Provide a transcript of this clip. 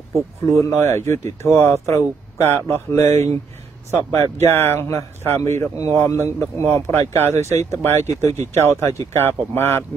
ពុកខ្លួនដោយអយុត្តិធម៌ ត្រូវការដោះលែងសពបែបយ៉ាងណា ថាមេដឹកនាំនិងដឹកនាំផ្ដាច់ការស្អីៗ ត្បែរជាទៅជាចោទថាជាការប្រមាថ។